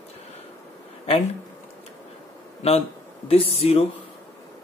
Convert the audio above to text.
And now this 0